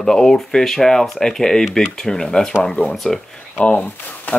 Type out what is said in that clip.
The old fish house, aka Big Tuna. That's where I'm going. So, I